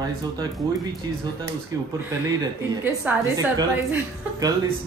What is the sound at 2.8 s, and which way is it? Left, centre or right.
A woman's voice, centre.